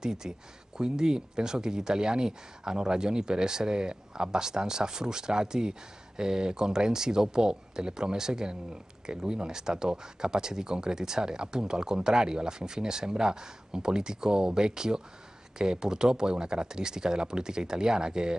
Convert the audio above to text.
Quindi penso che gli italiani hanno ragioni per essere abbastanza frustrati con Renzi dopo delle promesse che lui non è stato capace di concretizzare. Appunto, al contrario, alla fin fine sembra un politico vecchio, che purtroppo è una caratteristica della politica italiana, che